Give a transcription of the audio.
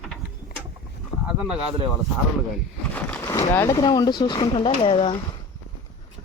రాజన్న కాదులే, వాళ్ళ సారోళ్ళు కానీ. గాడిదనే ఉండి చూసుకుంటుండా లేదా?